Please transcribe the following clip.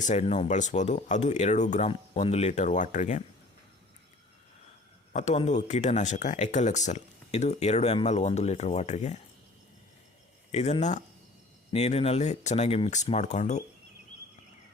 ಸೈಡ್ನು ಬಳಸ್ಬೋದು. ಅದು 2 gram 1 litre ವಾಟ್ರಿಗೆ. ಮತ್ತು ಒಂದು ಕೀಟನಾಶಕ ಎಕಲೆಕ್ಸಲ್, ಇದು 2 ml 1 litre ವಾಟ್ರಿಗೆ. ಇದನ್ನು ನೀರಿನಲ್ಲಿ ಚೆನ್ನಾಗಿ ಮಿಕ್ಸ್ ಮಾಡಿಕೊಂಡು.